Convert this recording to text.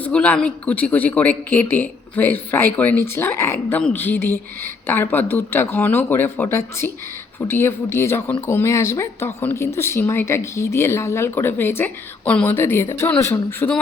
গুলো আমি কুচি কুচি করে কেটে ফ্রাই করে নিচ্ছিলাম একদম ঘি দিয়ে। তারপর দুধটা ঘন করে ফোটাচ্ছি, ফুটিয়ে ফুটিয়ে যখন কমে আসবে তখন কিন্তু সিমাইটা ঘি দিয়ে লাল লাল করে ভেজে ওর মধ্যে দিয়ে দেবো। শোনো শোনো, শুধু।